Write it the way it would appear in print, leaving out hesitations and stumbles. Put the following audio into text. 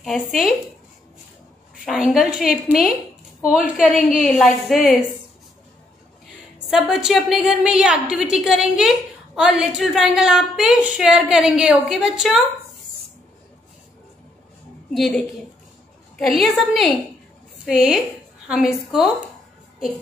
ऐसे triangle shape में fold करेंगे लाइक this. सब बच्चे अपने घर में ये एक्टिविटी करेंगे और little triangle app पे शेयर करेंगे। ओके बच्चों, ये देखिए कर लिया सबने। फिर हम इसको एक